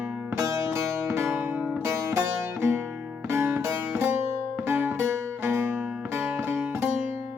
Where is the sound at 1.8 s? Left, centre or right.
Right.